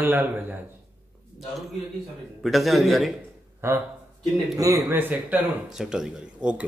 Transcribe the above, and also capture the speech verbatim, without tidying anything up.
लाल बजाज। पीठासीन अधिकारी? हाँ, नहीं, मैं सेक्टर हूँ। सेक्टर अधिकारी, ओके।